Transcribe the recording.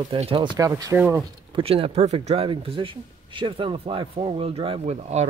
And telescopic steering wheel put you in that perfect driving position. Shift on the fly, four-wheel drive with auto.